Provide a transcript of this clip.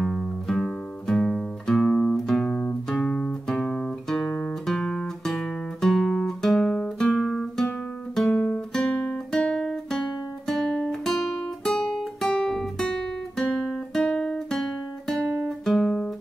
(no speech)